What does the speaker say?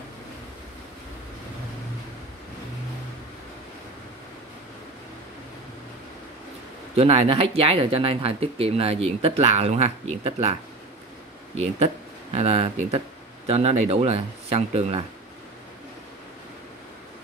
Chỗ này nó hết giấy rồi cho nên thầy tiết kiệm là diện tích là luôn ha, diện tích là diện tích hay là diện tích cho nó đầy đủ là sân trường là.